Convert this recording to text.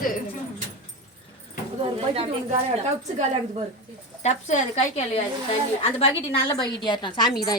அது ஒரு பக்கெட் ஒன்று காலியாக, டப்ஸ் காலி ஆகுது பாரு. டப்ஸ் அது கை கால் தண்ணி. அந்த பக்கெட்டு நல்ல பக்கெட்டியா இருக்கும். சாமி தான்.